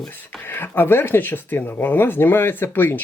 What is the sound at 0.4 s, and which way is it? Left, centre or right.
Speech, left.